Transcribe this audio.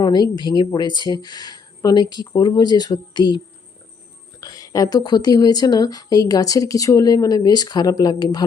অনেক ভেঙে পড়েছে। মানে কি করব যে সত্যি এত ক্ষতি হয়েছে না, এই গাছের কিছু হলে মানে বেশ খারাপ লাগে। ভালো।